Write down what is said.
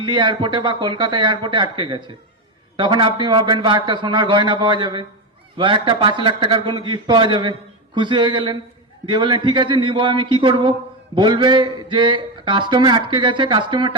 দিল্লি এয়ারপোর্টে বা কলকাতা এয়ারপোর্টে আটকে গেছে। তখন আপনি ভাববেন বা একটা সোনার গয়না পাওয়া যাবে বা একটা 5 লাখ টাকার কোনো গিফট পাওয়া যাবে, খুশি হয়ে গেলেন। দিয়ে বললেন ঠিক আছে নিবো, আমি কি করব? বলবে যে কাস্টমে আটকে গেছে, কাস্টমে।